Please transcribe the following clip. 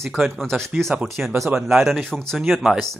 Sie könnten unser Spiel sabotieren, was aber leider nicht funktioniert meistens.